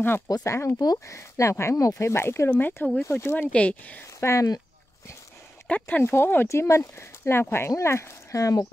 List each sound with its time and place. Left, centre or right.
0.5 s speech: left
0.7 s speech: left
1.1 s speech: left
2.0 s speech: left
2.5 s speech: left
3.1 s speech: left
3.3 s speech: left
4.2 s speech: left
5.7 s speech: left
6.0 s speech: left
6.5 s speech: left